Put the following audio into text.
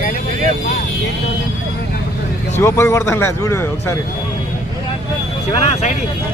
శివపది కొడతానులే చూడు ఒకసారి. శివనా సైడ్.